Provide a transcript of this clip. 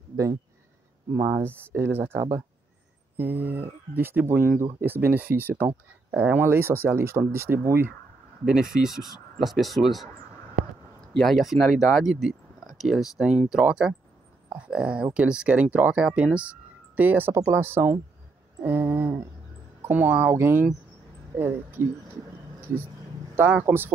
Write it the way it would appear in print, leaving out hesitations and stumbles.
Bem, mas eles acabam distribuindo esse benefício. Então, é uma lei socialista onde distribui benefícios das pessoas. E aí a finalidade que eles têm em troca, o que eles querem em troca é apenas ter essa população como alguém que está como se